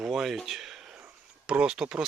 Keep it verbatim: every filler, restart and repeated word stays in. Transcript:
Бувають просто.